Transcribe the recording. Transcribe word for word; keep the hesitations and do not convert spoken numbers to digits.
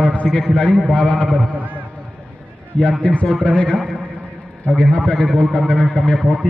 F C के खिलाड़ी बारह नंबर, ये अंतिम शॉट रहेगा। और यहाँ पे अगर गोल करने में कामयाब होती।